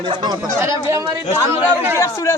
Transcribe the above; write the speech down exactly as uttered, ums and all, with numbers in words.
আমরা।